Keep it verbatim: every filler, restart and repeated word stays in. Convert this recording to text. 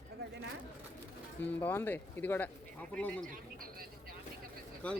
ఉమ్, బాగుంది ఇది కూడా. ఆఫర్లో ఉందండి. కాదు.